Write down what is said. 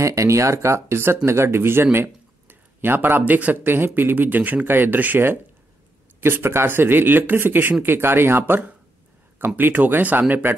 NER का इज्जत नगर division में। यहाँ पर आप देख सकते हैं पीलीभीत जंक्शन का यह दृश्य है, किस प्रकार से रेल इलेक्ट्रिफिकेशन के कार्य यहाँ पर कंप्लीट हो गए। सामने।